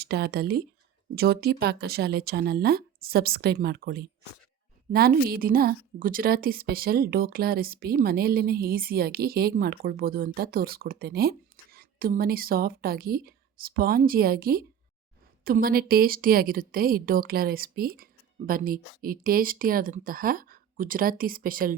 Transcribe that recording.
ಇಷ್ಟ ಆದಲ್ಲಿ ಜ್ಯೋತಿ ಪಾಕಶಾಲೆ ಚಾನಲ್ನ ಸಬ್ಸ್ಕ್ರೈಬ್ ಮಾಡ್ಕೊಳ್ಳಿ. ನಾನು ಈ ದಿನ ಗುಜರಾತಿ ಸ್ಪೆಷಲ್ ಡೋಕ್ಲಾ ರೆಸಿಪಿ ಮನೆಯಲ್ಲೇ ಈಸಿಯಾಗಿ ಹೇಗೆ ಮಾಡ್ಕೊಳ್ಬೋದು ಅಂತ ತೋರಿಸ್ಕೊಡ್ತೇನೆ. ತುಂಬಾ ಸಾಫ್ಟಾಗಿ, ಸ್ಪಾಂಜಿಯಾಗಿ, ತುಂಬಾ ಟೇಸ್ಟಿಯಾಗಿರುತ್ತೆ ಈ ಡೋಕ್ಲಾ ರೆಸಿಪಿ. ಬನ್ನಿ, ಈ ಟೇಸ್ಟಿಯಾದಂತಹ ಗುಜರಾತಿ ಸ್ಪೆಷಲ್.